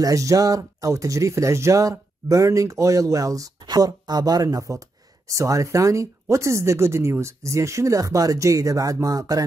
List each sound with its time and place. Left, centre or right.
0.0 s speech: right
3.6 s speech: right